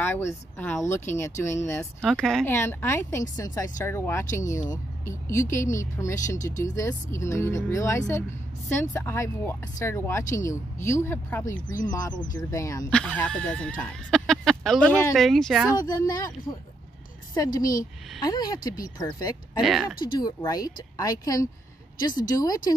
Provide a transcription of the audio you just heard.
I was looking at doing this. Okay. And I think since I started watching you, you gave me permission to do this, even though you didn't realize it. Since I've started watching you, you have probably remodeled your van a half a dozen times. A little things, yeah. So then that said to me, I don't have to be perfect. I don't have to do it right. I can just do it and